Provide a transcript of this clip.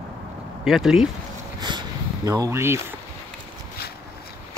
You have to leave? No leave.